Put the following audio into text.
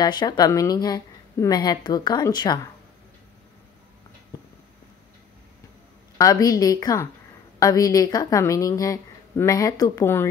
अभिलाषा का मीनिंग है महत्वाकांक्षा। अभिलेखा, अभिलेखा का मीनिंग है महत्वपूर्ण।